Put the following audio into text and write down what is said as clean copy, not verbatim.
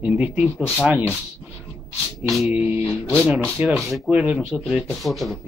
En distintos años. Y bueno, nos queda el recuerdo, nosotros esta foto lo